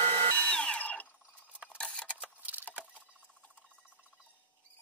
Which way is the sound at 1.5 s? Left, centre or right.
Centre.